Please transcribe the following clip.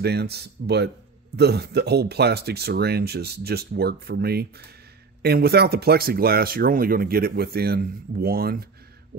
But the old plastic syringe has just worked for me. And without the plexiglass, you're only going to get it within one.